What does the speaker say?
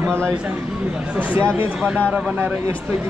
मलाई स्याभेज बनाएर बनाएर यस्तो।